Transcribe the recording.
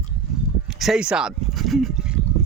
সেই স্বাদ।